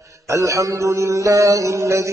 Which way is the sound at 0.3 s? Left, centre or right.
Right.